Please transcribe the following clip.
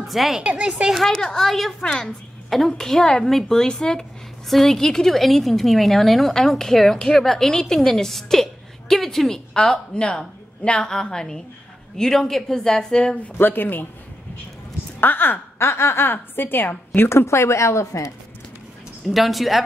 Day. They say hi to all your friends. I don't care. I have my bully stick. So like you could do anything to me right now, and I don't care. I don't care about anything than a stick. Give it to me. Oh no. Nuh-uh, honey. You don't get possessive. Look at me. Uh-uh. Uh-uh-uh. Sit down. You can play with elephant. Don't you ever.